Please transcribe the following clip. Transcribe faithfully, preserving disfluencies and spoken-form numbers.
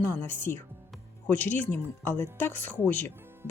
На всіх. Хоч різні ми, але так схожі.